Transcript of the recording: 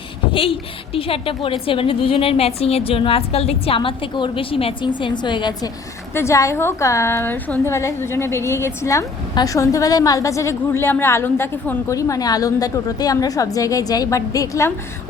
এই টি শার্টটা পরেছে, মানে দুজনের ম্যাচিংয়ের জন্য। আজকাল দেখছি আমার থেকে ওর বেশি ম্যাচিং সেন্স হয়ে গেছে। তো যাই হোক, সন্ধেবেলায় দুজনে বেরিয়ে গেছিলাম। আর সন্ধেবেলায় মালবাজারে ঘুরলে আমরা আলমদাকে ফোন করি, মানে আলমদা টোটোতেই আমরা সব জায়গায় যাই। বাট দেখলাম